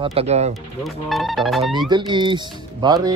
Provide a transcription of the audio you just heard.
Taga mga Middle East, Bahrain.